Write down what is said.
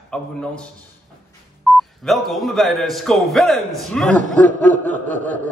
Abonnances. Welkom bij de Scovillains.